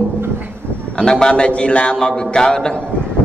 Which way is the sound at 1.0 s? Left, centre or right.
Centre.